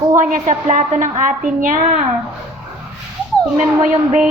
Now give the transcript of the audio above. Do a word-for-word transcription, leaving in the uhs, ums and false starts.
Kuha niya sa plato ng ate niya. Tingnan mo yung baby.